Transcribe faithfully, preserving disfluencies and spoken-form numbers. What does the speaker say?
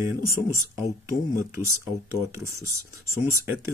Não somos autômatos autótrofos, somos